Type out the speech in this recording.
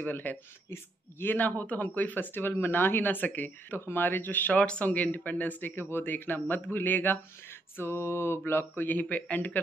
है। ये ना हो तो हम कोई फेस्टिवल मना ही ना सकें। तो हमारे जो शॉर्ट्स होंगे इंडिपेंडेंस डे के वो देखना मत भूलिएगा। सो ब्लॉग को यहीं पे एंड कर।